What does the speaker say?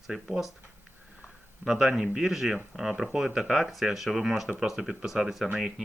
Цей пост. На даній біржі проходить така акція, що ви можете просто підписатися на їхній.